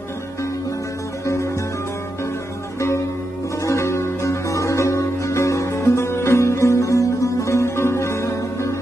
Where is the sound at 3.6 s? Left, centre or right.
Left.